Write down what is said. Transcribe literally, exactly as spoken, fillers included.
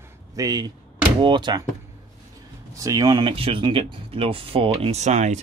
the water. So you wanna make sure it doesn't get below four inside.